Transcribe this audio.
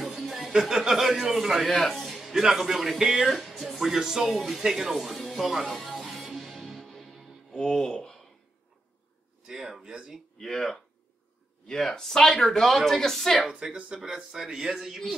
You're gonna be like, yes. You're not gonna be able to hear, but your soul will be taken over. That's all I know. Oh. Damn, Yezzy. Yeah. Yeah. Cider, dog. Yo, take a sip. Yo, take a sip of that cider. Yezzy, you be